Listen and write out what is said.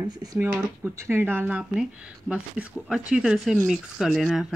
इसमें और कुछ नहीं डालना आपने, बस इसको अच्छी तरह से मिक्स कर लेना है।